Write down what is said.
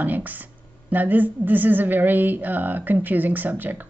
Now this is a very confusing subject.